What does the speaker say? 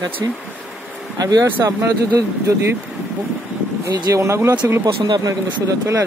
দেখাচ্ছি। আর ভিউয়ার্স, আপনারা যদি এই যে ওনাগুলো আছে এগুলো পছন্দ, আপনারা কিন্তু সোজা চলে আসবেন।